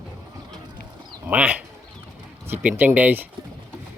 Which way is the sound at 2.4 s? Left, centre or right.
Right.